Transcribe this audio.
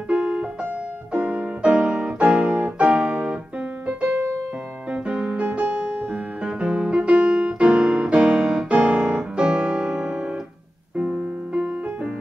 (no speech)